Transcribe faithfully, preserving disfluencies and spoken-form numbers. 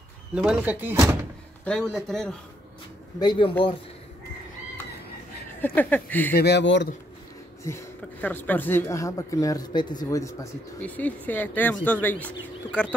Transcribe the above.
Lo bueno que aquí traigo un letrero. Baby on board. Bebé a bordo. Sí. Para que te respeten. Por si, ajá, para que me respeten si voy despacito. Y sí, sí, tenemos sí. Dos babies. Tu cartón.